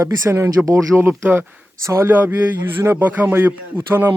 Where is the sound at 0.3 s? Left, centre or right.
Right.